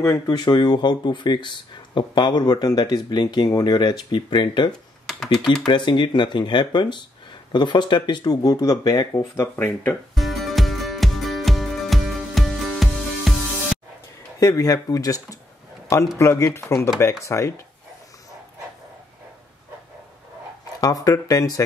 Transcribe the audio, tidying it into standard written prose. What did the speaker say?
I'm going to show you how to fix a power button that is blinking on your HP printer. If we keep pressing it, nothing happens. Now the first step is to go to the back of the printer. Here we have to just unplug it from the back side. After 10 seconds,